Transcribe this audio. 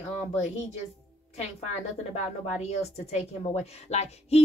But he just can't find nothing about nobody else to take him away. Like, he